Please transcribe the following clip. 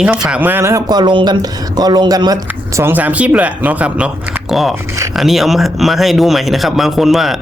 เขาฝากมานะครับ ก็ลงกันมา2-3คลิปแหละเนาะครับเนาะก็อันนี้เอามาให้ดูใหม่นะครับ บางคนว่า